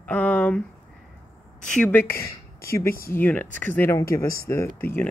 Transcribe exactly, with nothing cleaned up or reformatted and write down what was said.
um, cubic, cubic units, 'cause they don't give us the, the units.